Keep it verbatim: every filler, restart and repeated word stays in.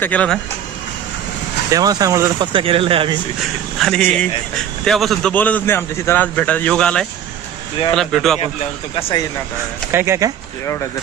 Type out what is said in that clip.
केला ना त्या माणसामुळे जरा पचका केलेला आहे आम्ही आणि त्यापासून तो बोलतच नाही आमच्याशी. तर आज भेटायचा योग आलाय, त्याला भेटू आपण. तो कसा येईल आता? काय काय काय? तू एवढा जर.